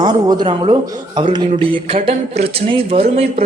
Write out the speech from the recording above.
ஓதுறாங்களோ அவர்களினுடைய கடன் பிரச்சனை, வறுமை.